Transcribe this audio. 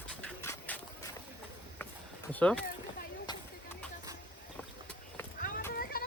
এসো।